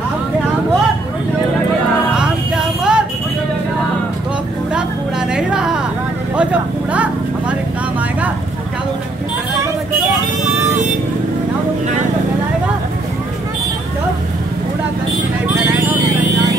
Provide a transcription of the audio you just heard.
आम के आम और आम के आम और, तो अब कूड़ा कूड़ा नहीं रहा। और जब कूड़ा हमारे काम आएगा तो क्या वो गंदगी फैलाएगा बच्चों? क्या वो कूड़ा फैलाएगा? जब कूड़ा गंदगी नहीं फैलाएगा उसका इलाज।